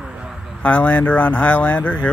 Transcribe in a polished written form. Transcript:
Highlander on Highlander. Here.